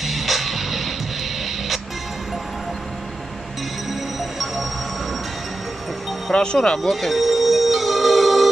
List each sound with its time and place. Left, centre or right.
0.0 s music: centre
4.2 s music: centre
6.3 s speech: left
6.8 s music: centre